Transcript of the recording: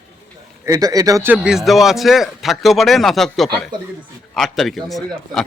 এটা হচ্ছে বীজ দেওয়া আছে, থাকতেও পারে না থাকতেও পারে। 8 তারিখে দিছি। 8 তারিখে দিছে। জানুয়ারির 8 তারিখে।